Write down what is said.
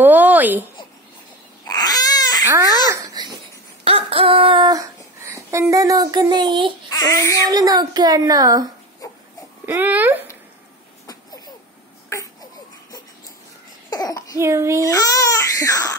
ഓയ്, ആ ആ എന്താ നോക്കുന്നേ? ഊഞ്ഞാല് നോക്കുകയാണോ? യുവി.